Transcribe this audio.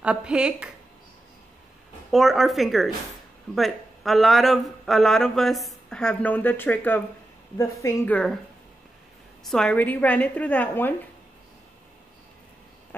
A pick or our fingers. But a lot of us have known the trick of the finger. So I already ran it through that one.